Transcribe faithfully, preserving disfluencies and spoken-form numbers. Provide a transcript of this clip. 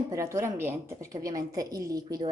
Temperatura ambiente, perché ovviamente il liquido.